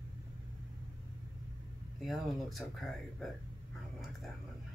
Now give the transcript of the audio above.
The other one looks okay, but I don't like that one.